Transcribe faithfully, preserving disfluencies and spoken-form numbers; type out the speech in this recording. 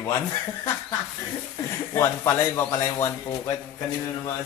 One. One pala, iba pala yung one Phuket. Kanino naman?